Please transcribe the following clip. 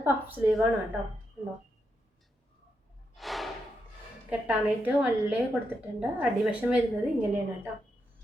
Puff സ്ലീവാണ് കേട്ടോ. ഉണ്ടോ, കെട്ടാനായിട്ട് വള്ളേ കൊടുത്തിട്ടുണ്ട്. അടിവശം വരുന്നത് ഇങ്ങനെയാണ് കേട്ടോ.